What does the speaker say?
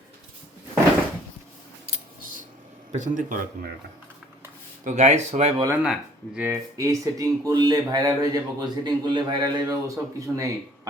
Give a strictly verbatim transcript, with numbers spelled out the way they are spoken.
পেছন দিকে করো ক্যামেরাটা। তো গাইজ, সবাই বলে না যে এই সেটিং করলে ভাইরাল হয়ে যাবে, ওই সেটিং করলে ভাইরাল হয়ে যাবে, ওসব কিছু নেই।